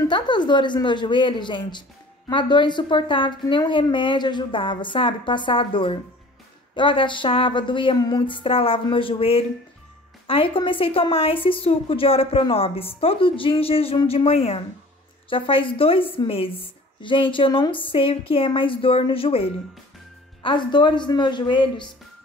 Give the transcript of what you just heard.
Tantas dores no meu joelho, gente, uma dor insuportável que nenhum remédio ajudava, sabe? Passar a dor. Eu agachava, doía muito, estralava o meu joelho. Aí comecei a tomar esse suco de Ora Pronobis, todo dia em jejum de manhã. Já faz 2 meses. Gente, eu não sei o que é mais dor no joelho. As dores nos meus joelhos